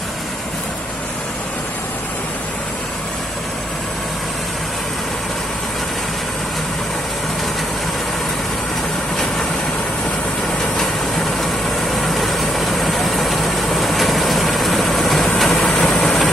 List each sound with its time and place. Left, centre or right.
10.8 s vehicle: centre